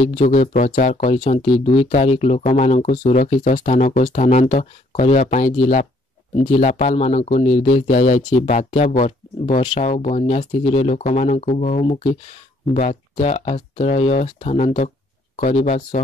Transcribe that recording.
ଯୋଗେ ପ୍ରଚାର କରିଛନ୍ତି। 2 ତାରିଖ ଲୋକମାନଙ୍କୁ ସୁରକ୍ଷିତ ସ୍ଥାନକୁ ସ୍ଥାନାନ୍ତର କରିବା ପାଇଁ ଜିଲ୍ଲାପାଳମାନଙ୍କୁ ନିର୍ଦ୍ଦେଶ ଦିଆଯାଇଛି। ବାତ୍ୟା, ବର୍ଷା ଓ ବନ୍ୟା ସ୍ଥିତିରେ ଲୋକମାନଙ୍କୁ ବହୁମୁଖୀ ବାତ୍ୟା ଆଶ୍ରୟ ସ୍ଥାନାନ୍ତର କରିବା ସହ।